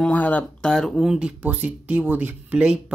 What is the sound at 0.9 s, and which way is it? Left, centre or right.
Speech, centre.